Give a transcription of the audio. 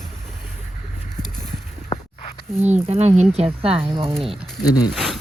นี่กำลังเห็นเขียดสายมองนี่ นี่